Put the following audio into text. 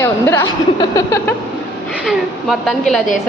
ఉందిరా. మొత్తానికి ఇలా చేశారు.